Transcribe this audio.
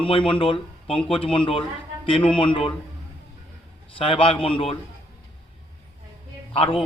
তন্ময় মণ্ডল, পঙ্কজ মণ্ডল, তেনু মণ্ডল, সাহেবাগ মণ্ডল, আরও।